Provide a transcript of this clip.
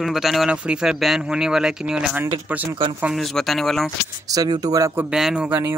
बताने वाला हूँ free fire ban होने वाला है कि नहीं होने, 100% कंफर्म न्यूज़ बताने वाला हूँ। सब यूट्यूबर आपको बैन होगा नहीं।